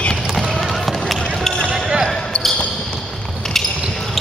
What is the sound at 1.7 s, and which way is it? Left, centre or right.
Basketball bounce, centre.